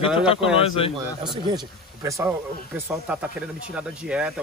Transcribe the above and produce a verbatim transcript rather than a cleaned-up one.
Vitor tá com nós aí. É o seguinte, o pessoal, o pessoal tá, tá querendo me tirar da dieta.